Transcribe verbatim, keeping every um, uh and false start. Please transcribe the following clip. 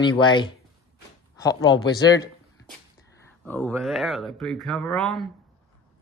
Anyway, Hot Rod Wizard over there, the blue cover on.